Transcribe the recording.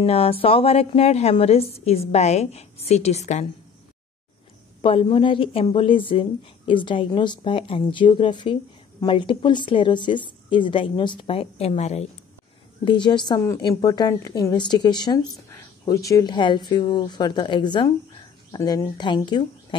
Subarachnoid hemorrhage is by CT scan. Pulmonary embolism is diagnosed by angiography. Multiple sclerosis is diagnosed by MRI. These are some important investigations which will help you for the exam. And then thank you.